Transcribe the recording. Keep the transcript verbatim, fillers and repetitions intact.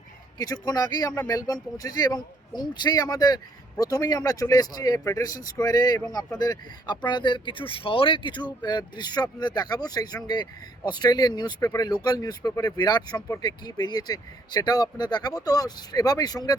কিছুক্ষণ আগেই আমরা মেলবোর্ন পৌঁছেছি এবং পৌঁছেই আমাদের প্রথমেই আমরা চলে এসেছি ফেডারেশন স্কোয়ারে এবং আপনাদের আপনাদের কিছু শহরের কিছু আহ, দৃশ্য আপনাদের দেখাবো। সেই সঙ্গে অস্ট্রেলিয়ান নিউজ পেপারে, লোকাল নিউজ পেপারে বিরাট সম্পর্কে কী বেরিয়েছে সেটাও আপনাদের দেখাবো। তো এভাবেই সঙ্গে।